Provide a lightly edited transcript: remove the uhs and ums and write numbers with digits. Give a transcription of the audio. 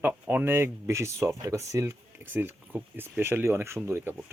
অনেক বেশি সফট, একটা সিল্ক সিল্ক খুব স্পেশালি অনেক সুন্দর এই কাপড়টা।